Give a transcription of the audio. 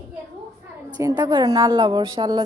চিন্তা করেন না, আল্লাহ ভরসা, আল্লাহ।